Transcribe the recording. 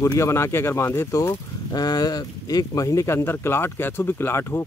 गुरिया बना के अगर बांधे तो एक महीने के अंदर क्लाट कैसो भी क्लाट हो।